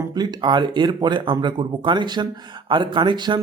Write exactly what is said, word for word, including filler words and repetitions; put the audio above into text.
Complete. আর এরপরে আমরা করব কানেকশান। আর কানেকশান।